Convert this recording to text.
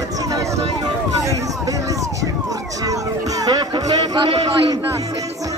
Bagă baie în.